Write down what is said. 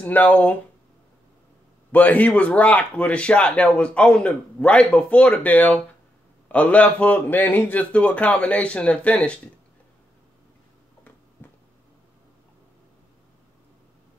No. But he was rocked with a shot that was on the right before the bell, a left hook. Then he just threw a combination and finished it.